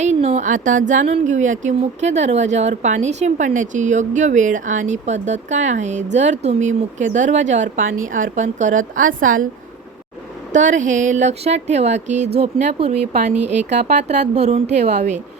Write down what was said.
ताईंनो, आता जाणून घेऊया की मुख्य दरवाजावर पाणी शिंपडण्याची योग्य वेळ आणि पद्धत काय आहे. जर तुम्ही मुख्य दरवाजावर पाणी अर्पण करत असाल तर हे लक्षात ठेवा की झोपण्यापूर्वी पाणी एका पात्रात भरून ठेवावे.